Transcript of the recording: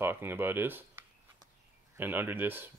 Talking about is. And under this